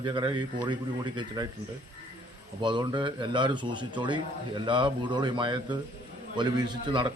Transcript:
ഈ കോറി കൂടി കൂടി കഴിച്ചിട്ടായിട്ടുണ്ട്. അപ്പോൾ അതുകൊണ്ട് എല്ലാവരും സൂക്ഷിച്ചോളി. എല്ലാ വീടുകളും ഈ മയത്ത് ഒലി വീശിച്ച്.